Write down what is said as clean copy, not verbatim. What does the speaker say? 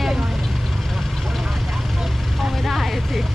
เข้าไม่ได้สิ